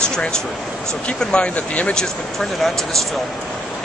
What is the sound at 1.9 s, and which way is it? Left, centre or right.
Speech, centre.